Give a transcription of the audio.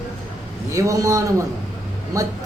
ಯುವಮಾನವನು. ಮತ್ತೆ.